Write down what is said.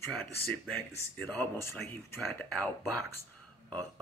Tried to sit back. It almost like he tried to outbox.